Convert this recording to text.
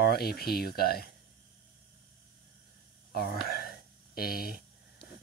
RAP, you guys. R A.